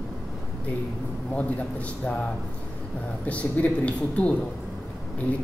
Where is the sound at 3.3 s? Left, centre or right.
Left.